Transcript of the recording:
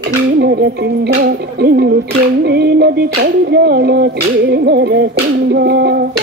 శ్రీ నరసింహ నిన్ను చెందినది పడిజాన శ్రీ నరసింహ.